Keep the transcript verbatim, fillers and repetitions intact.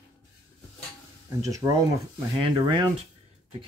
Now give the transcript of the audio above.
And just roll my, my hand around to